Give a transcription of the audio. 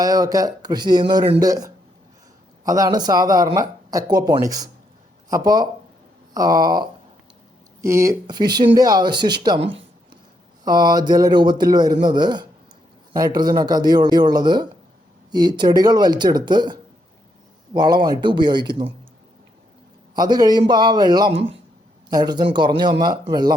ഒക്കെ കൃഷി ചെയ്യുന്നവരുണ്ട്. അതാണ് സാധാരണ അക്വാപോണിക്സ്. അപ്പോൾ ഈ ഫിഷിൻ്റെ അവശിഷ്ടം ജലരൂപത്തിൽ വരുന്നത്, നൈട്രജനൊക്കെ അധികം ഉള്ളത് ഈ ചെടികൾ വലിച്ചെടുത്ത് വളമായിട്ട് ഉപയോഗിക്കുന്നു. അത് കഴിയുമ്പോൾ ആ വെള്ളം, നൈട്രജൻ കുറഞ്ഞു വന്ന വെള്ളം.